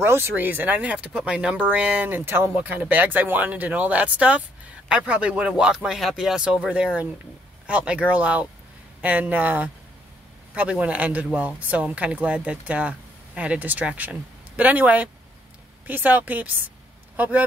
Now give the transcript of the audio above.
Groceries and I didn't have to put my number in and tell them what kind of bags I wanted and all that stuff, I probably would have walked my happy ass over there and helped my girl out, and probably wouldn't have ended well. So I'm kind of glad that I had a distraction. But anyway, peace out, peeps. Hope you're